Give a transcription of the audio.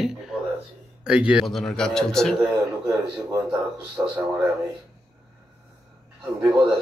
এই যে বাঁধানোর কাজ চলছে। লুকিয়ে রয়েছি, গোয়েন্দারা খুঁজতেছে আমারে, আমি বিপদে।